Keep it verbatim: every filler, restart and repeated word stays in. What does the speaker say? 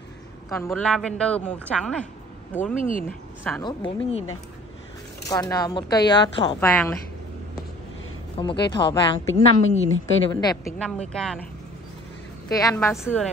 Còn một lavender màu trắng này, bốn mươi nghìn này, xả nốt bốn mươi nghìn này. Còn một cây thỏ vàng này. Còn một cây thỏ vàng tính năm mươi nghìn này, cây này vẫn đẹp, tính năm mươi k này. Cây ăn ba xưa này.